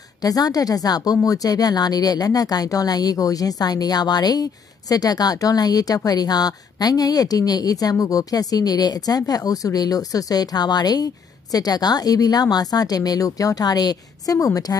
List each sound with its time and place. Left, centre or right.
0.2 s speech: left